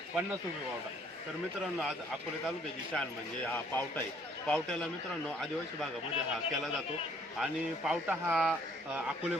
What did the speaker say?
50 रुपये पावटा. तर मित्रांनो, आज अकोले तालुक्याची शान म्हणजे हा पावटा आहे. पावट्याला मित्रांनो, आदिवासी भागामध्ये हा केला जातो आणि पावटा हा अकोले.